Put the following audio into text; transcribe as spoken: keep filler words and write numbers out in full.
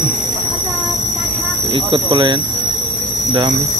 Ikot pala yan. Dami.